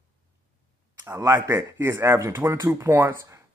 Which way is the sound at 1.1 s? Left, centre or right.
Right.